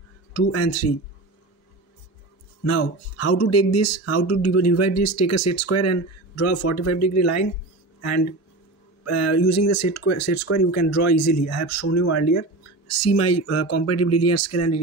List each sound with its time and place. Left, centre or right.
0.3 s speech: left
2.6 s speech: left